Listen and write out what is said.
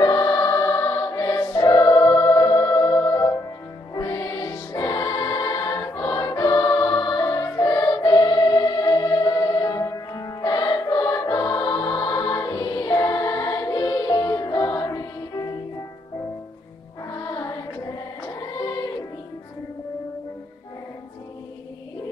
Promise true, which ne'er forgot will be, and for Bonnie Annie Laurie, I lay me to and.